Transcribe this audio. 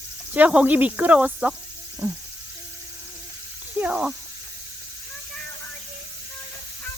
지우야, 거기 미끄러웠어. 응. 귀여워.